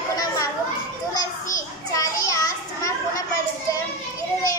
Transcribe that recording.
குணமாகும். துளசி சளி, ஆஸ்துமா குணப்படுத்தும். இருதய.